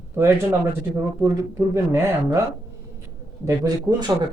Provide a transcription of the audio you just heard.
তো এর জন্য আমরা যেটি করবো, পূর্বের ন্যায় আমরা দেখবো যে কোন সংখ্যা।